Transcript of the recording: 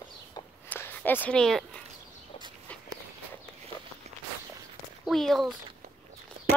It's hitting it. Wheels.